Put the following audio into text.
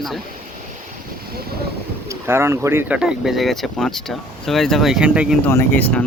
কারণ ঘড়ির কাঁটায় বেজে গেছে 5টা। তো গাইস দেখো, এখানটায় কিন্তু অনেকেই স্নান।